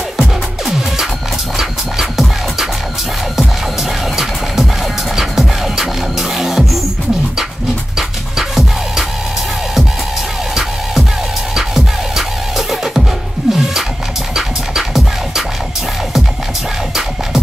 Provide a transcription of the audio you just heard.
(no speech)